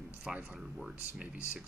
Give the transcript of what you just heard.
500 words, maybe 6.